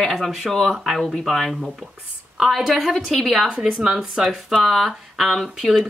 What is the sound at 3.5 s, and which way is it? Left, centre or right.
Speech, centre.